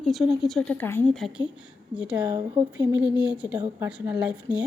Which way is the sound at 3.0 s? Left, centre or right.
Centre.